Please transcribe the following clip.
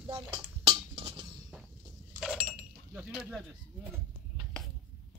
لا.